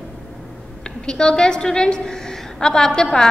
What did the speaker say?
ठीक हो गया स्टूडेंट्स। अब आपके पास।